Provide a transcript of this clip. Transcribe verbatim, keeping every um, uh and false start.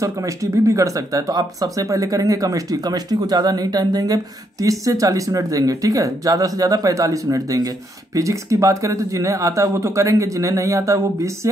और केमिस्ट्री भी बिगड़ सकता है। तो आप सबसे पहले करेंगे केमिस्ट्री। केमिस्ट्री को ज़्यादा नहीं टाइम देंगे, तीस से चालीस मिनट देंगे, ठीक है, ज़्यादा से ज़्यादा पैंतालीस मिनट देंगे। फिजिक्स की बात करें तो जिन्हें आता है वो तो करेंगे, जिन्हें नहीं आता है वो बीस से।